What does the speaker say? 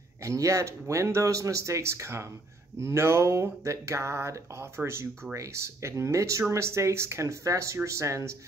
And yet, when those mistakes come, know that God offers you grace. Admit your mistakes, confess your sins.